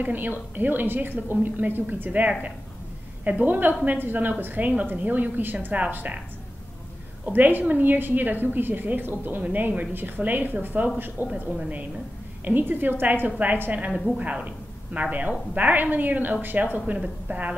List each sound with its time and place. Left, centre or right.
0.0 s a woman's voice: right
7.2 s a woman's voice: right
12.4 s a woman's voice: right